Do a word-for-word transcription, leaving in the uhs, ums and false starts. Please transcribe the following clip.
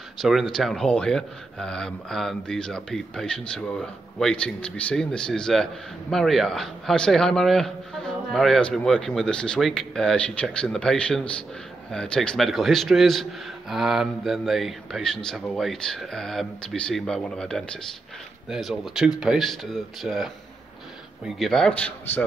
So we're in the town hall here, um, and these are patients who are waiting to be seen. This is uh, Maria. Hi, say hi, Maria. Hello. Maria has been working with us this week. Uh, she checks in the patients, uh, takes the medical histories, and then the patients have a wait um, to be seen by one of our dentists. There's all the toothpaste that uh, we give out. So.